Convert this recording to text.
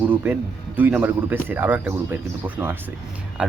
গ্রুপের 2 নম্বর গ্রুপের সেট, আরও একটা গ্রুপের কিন্তু প্রশ্ন আসছে। আর